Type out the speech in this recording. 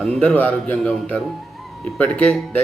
అందరూ ఆరోగ్యంగా ఉంటారు. ఇప్పటికే.